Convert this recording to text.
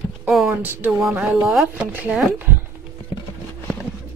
Und The One I Love von Clamp.